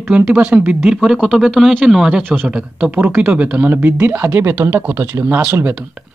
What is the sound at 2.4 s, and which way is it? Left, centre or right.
Speech, centre.